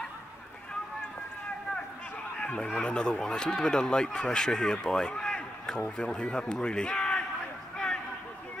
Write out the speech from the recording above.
May want another one. There's a little bit of late pressure here by Coalville, who haven't really